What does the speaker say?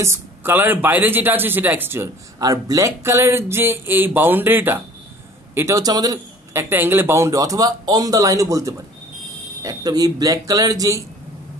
কালারের বাইরে যেটা আছে সেটা এক্সটেরিয়র, আর ব্ল্যাক কালারের যে এই বাউন্ডারিটা, এটা হচ্ছে আমাদের একটা অ্যাঙ্গেলে বাউন্ডারি অথবা অন the লাইনও বলতে পারি। একটা এই ব্ল্যাক কালারের যেই